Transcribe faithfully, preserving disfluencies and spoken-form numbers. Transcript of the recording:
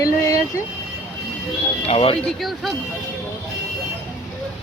হয়ে গেছে। আবার ওইদিকেও সব।